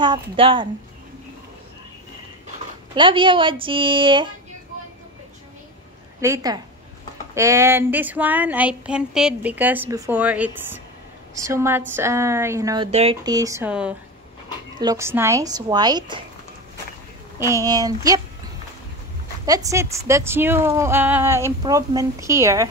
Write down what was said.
Have done. Love you, Waji. Later. And this one I painted because before it's so much, you know, dirty, so looks nice, white. And yep, that's it. That's new improvement here.